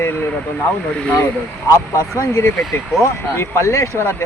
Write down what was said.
ಇರೋದು ನಾವು ನೋಡಿದೀವಿ. ಆ ಬಸವನಗಿರಿ ಬೆಟ್ಟಕ್ಕೂ ಈ ಪಲ್ಲೇಶ್ವರ.